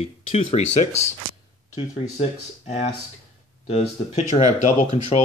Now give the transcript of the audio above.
236. 236 asks, does the pitcher have double control?